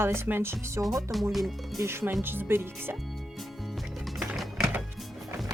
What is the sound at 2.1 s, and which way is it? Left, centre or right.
Speech, right.